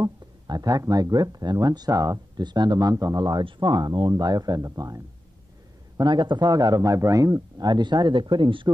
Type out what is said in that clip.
I packed my grip and went south to spend a month on a large farm owned by a friend of mine. When I got the fog out of my brain, I decided that quitting school